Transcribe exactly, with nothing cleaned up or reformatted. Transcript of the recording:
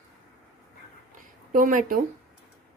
Tomato.